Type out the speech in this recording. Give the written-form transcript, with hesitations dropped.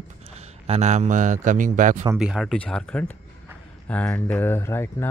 And I'm coming back from Bihar to Jharkhand, and right now.